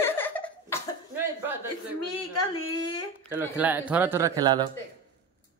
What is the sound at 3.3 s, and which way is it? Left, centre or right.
Speech, centre.